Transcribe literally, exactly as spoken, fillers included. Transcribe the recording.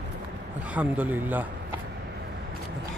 Alhamdulillah.